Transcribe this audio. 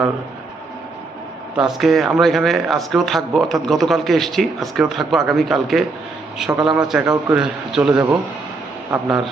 তো আজকে আমরা এখানে আজকেও থাকবো, অর্থাৎ গতকালকে এসেছি, আজকেও থাকবো। আগামীকালকে সকালে আমরা চেক আউট করে চলে যাব আপনার।